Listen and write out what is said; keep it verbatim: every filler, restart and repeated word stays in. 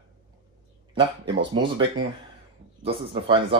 Na, im Osmosebecken. Das ist eine feine Sache.